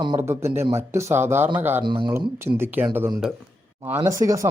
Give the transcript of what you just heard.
സമ്മർദ്ദത്തിൻ്റെ മറ്റ് സാധാരണ കാരണങ്ങളും ചിന്തിക്കേണ്ടതുണ്ട്. മാനസിക.